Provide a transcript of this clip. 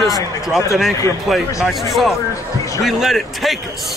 Just drop that anchor and play nice and soft. We let it take us.